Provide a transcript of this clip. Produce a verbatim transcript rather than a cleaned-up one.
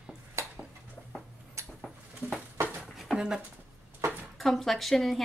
And then the complexion enhancer.